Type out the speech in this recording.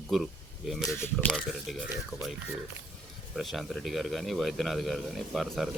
ముగ్గురు వేమిరెడ్డి ప్రభాకర్ రెడ్డి గారి యొక్క వైపు ప్రశాంత్ రెడ్డి గారు కానీ, వైద్యనాథ్ గారు కానీ, పార్థసారథి.